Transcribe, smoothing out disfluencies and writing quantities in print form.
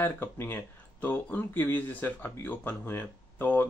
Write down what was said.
Company है, तो उनके वीज़े सिर्फ अभी ओपन हुए हैं। तो।